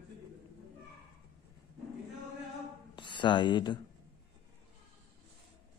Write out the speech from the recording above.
Side.